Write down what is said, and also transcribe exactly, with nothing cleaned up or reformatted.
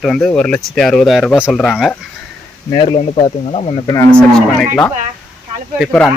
வந்து ஒரு லட்சத்தி அறுபதாயிரம் ரூபாய் சொல்கிறாங்க. நேரில் வந்து பார்த்தீங்கன்னா முன்ன பின்ன அனுசரிச்சு பண்ணிக்கலாம். டிப்பர்.